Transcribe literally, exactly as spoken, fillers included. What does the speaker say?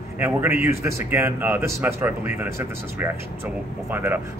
And we're gonna use this again uh, this semester, I believe, in a synthesis reaction. So we'll, we'll find that out.